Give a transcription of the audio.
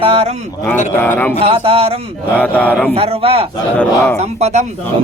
తారం దాతారం దాతారం దాతారం సర్వ సర్వ సంపదం.